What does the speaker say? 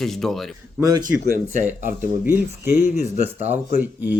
Доларів. Ми очікуємо цей автомобіль в Києві з доставкою і.